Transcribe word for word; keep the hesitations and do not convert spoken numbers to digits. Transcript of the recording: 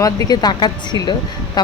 আমার দিকে তাকাচ্ছিল।